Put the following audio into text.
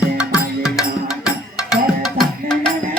மயிலாட்டம்.